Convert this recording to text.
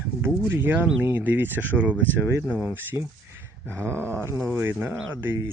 Бур'яни. Дивіться, що робиться. Видно вам всім. Гарно видно. А, дивіться.